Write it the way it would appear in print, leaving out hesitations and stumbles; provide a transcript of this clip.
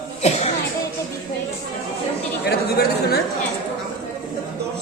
না, এটা 20 হয়ে গেছে। এটা তো দুইবার দিছো না? হ্যাঁ।